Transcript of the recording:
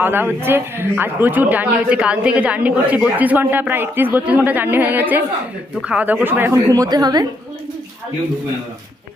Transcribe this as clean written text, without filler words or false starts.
খাওয়া দাওয়া হচ্ছে। আজ প্রচুর জার্নি হচ্ছে, কাল থেকে জার্নি করছি 32 ঘন্টা, প্রায় 31-32 ঘন্টা জার্নি হয়ে গেছে। তো খাওয়া দাওয়া করে সবাই এখন ঘুমোতে হবে।